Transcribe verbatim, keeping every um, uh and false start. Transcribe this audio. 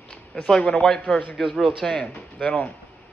It's like when a white person gets real tan. They don't.